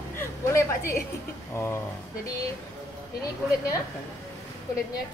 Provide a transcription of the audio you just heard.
Boleh, Pak Cik. Oh. Jadi ini kulitnya. Kulitnya.